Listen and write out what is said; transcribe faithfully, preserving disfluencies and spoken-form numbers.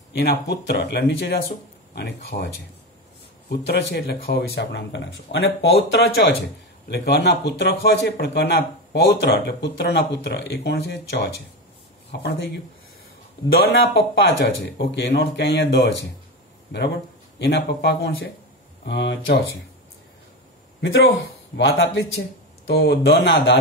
એના પુત્ર એટલે નીચે જશું અને ખ છે, પુત્ર છે એટલે ખ વિશે આપણે આમ કરી નાખશું. અને પૌત્ર ચ છે એટલે ક ના પુત્ર ખ છે, પણ ક ના પૌત્ર એટલે પુત્રના પુત્ર એ કોણ છે? ચ છે. આ પણ થઈ ગયું. દ ના પપ્પા ચ છે, ઓકે, એનો અર્થ કે અહીંયા દ છે, બરાબર, એના પપ્પા કોણ છે? ચ છે. મિત્રો વાત આટલી જ છે. તો દ ના દાદા.